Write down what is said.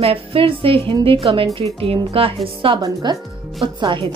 मैं फिर से हिंदी कमेंट्री टीम का हिस्सा बनकर उत्साहित।